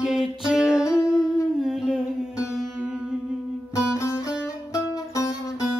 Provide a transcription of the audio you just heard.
Geceleri.